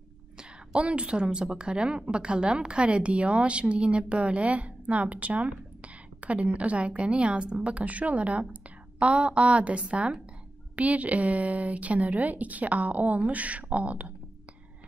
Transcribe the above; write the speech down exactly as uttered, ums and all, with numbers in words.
onuncu sorumuza bakarım. Bakalım kare diyor. Şimdi yine böyle ne yapacağım? Karenin özelliklerini yazdım. Bakın şuralara A, A desem bir e, kenarı iki A olmuş oldu.